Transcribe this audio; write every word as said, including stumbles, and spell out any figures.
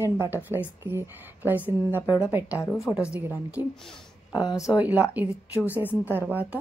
And బటర్ఫ్లైస్కి flies కింద కూడా పెట్టారు ఫొటోస్ దిగడానికి. సో ఇలా ఇది చూసేసిన తర్వాత.